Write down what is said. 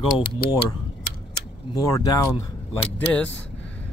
Go more down like this.